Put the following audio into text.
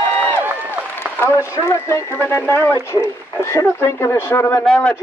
I was trying to think of an analogy. I was trying to think of a sort of analogy.